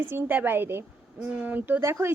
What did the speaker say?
চিন্তার বাইরে। তো দেখো।